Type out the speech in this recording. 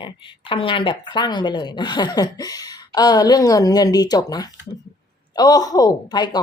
ทำงานแบบคลั่งไปเลยนะ เออเรื่องเงินเงินดีจบนะ โอ้โหไพ่กอง